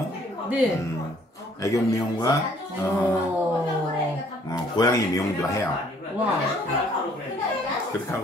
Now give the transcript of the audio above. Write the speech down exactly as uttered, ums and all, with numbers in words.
네. 음, 애견 미용과 어, 어, 어, 고양이 미용도 해요. 와. 그렇게 하고.